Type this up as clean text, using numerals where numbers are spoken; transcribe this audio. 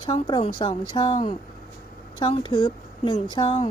ช่องโปร่ง2ช่อง ช่องทึบ1ช่อง